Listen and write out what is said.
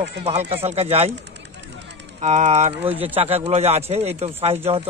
খুব হালকা সালকা যায়, আর ওই যে চাকাগুলো যে আছে এই তো সাহায্য হয়তো।